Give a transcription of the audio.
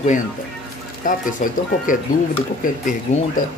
Aguenta. Tá, pessoal? Então qualquer dúvida, qualquer pergunta,